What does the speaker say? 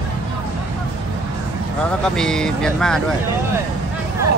แล้วก็มีเมียนมาด้วย